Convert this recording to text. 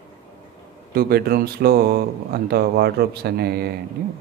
2 బెడ్రూమ్స్లో అంత వార్డ్రోబ్స్ అనేవి అయ్యాయండి.